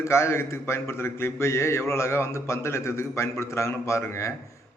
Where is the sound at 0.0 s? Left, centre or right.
Left.